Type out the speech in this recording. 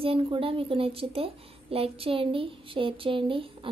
Design కూడా మీకు నచ్చితే లైక్ చేయండి, షేర్ చేయండి.